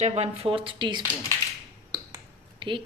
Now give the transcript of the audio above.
है 1/4 टीस्पून, ठीक।